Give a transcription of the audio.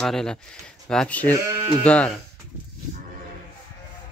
Qaranglar. Вообще удар.